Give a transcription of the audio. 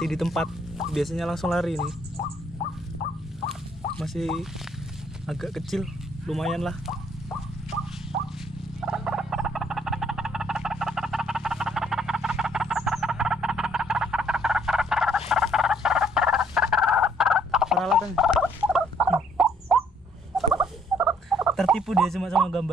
Di tempat biasanya langsung lari nih. Masih agak kecil, lumayan lah. Peralatan. Tertipu dia cuma sama gambar.